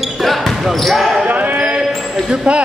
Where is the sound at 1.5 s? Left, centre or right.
Right.